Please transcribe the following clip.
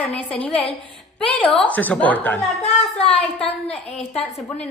Ese nivel, pero se soportan. Van por la casa, se ponen.